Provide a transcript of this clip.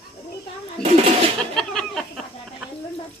ఎల్లుండి.